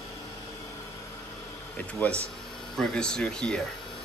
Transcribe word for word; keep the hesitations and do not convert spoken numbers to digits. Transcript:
It was previously here.